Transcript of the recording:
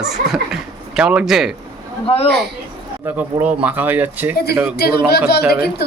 কেমন লাগছে? ভালো। দেখো পুরো মাখা হয়ে যাচ্ছে, এটা গুঁড়ো লঙ্কা দিতে হবে।